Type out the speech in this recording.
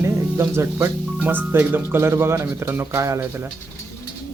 एकदम झटपट मस्त एकदम कलर बघा ना मित्रांनो, काय आलाय त्याला.